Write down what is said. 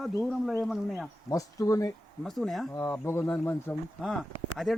దూరంలో ఏమైనా ఉన్నాయా? మస్తుగున్నాయి. మస్తు ఉన్నాయా? అబ్బగుందని మంచం. అదే.